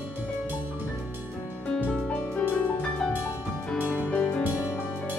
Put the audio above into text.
(no speech)